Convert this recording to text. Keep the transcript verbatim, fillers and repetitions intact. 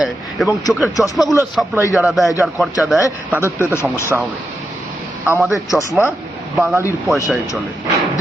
এবং চোখের চশমাগুলোর সাপ্লাই যারা দেয়, যার খরচা দেয়, তাদের তো এতে সমস্যা হবে। আমাদের চশমা বাঙালির পয়সায় চলে।